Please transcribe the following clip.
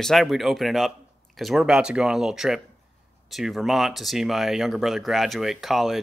Decided we'd open it up because we're about to go on a little trip to Vermont to see my younger brother graduate college.